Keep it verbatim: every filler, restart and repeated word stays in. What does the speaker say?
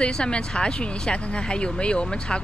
上面查询一下，看看还有没有。我们查。